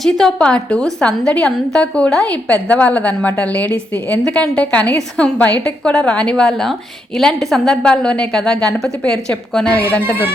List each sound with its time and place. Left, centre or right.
0.0 s a woman's voice: centre